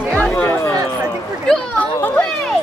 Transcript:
No way!